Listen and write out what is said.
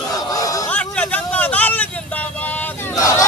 राष्ट्रीय जनता दल जिंदाबाद।